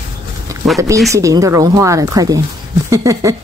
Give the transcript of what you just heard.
我的冰淇淋都融化了，快点。